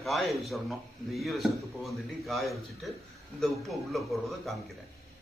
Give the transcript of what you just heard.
காய வச்சிடணும். இந்த ஈரசத்து போக காய வச்சுட்டு இந்த உப்பை உள்ளே போடுறதை காமிக்கிறேன்.